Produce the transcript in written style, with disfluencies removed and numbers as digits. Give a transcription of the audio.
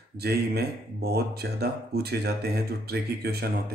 JEE में बहुत ज़्यादा पूछे जाते हैं, जो ट्रिकी क्वेश्चन होते हैं।